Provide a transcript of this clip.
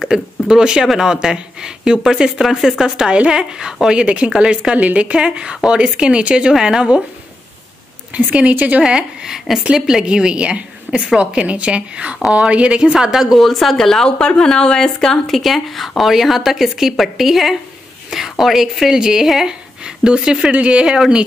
ब्रोशिया बना होता है, ये ऊपर से इस तरह से इसका स्टाइल है। और ये देखें कलर इसका लिलिक है और इसके नीचे जो है ना वो, इसके नीचे जो है स्लिप लगी हुई है इस फ्रॉक के नीचे। और ये देखें सादा गोल सा गला ऊपर बना हुआ है इसका, ठीक है। और यहाँ तक इसकी पट्टी है और एक फ्रिल ये है, दूसरी फ्रिल ये है और नीचे।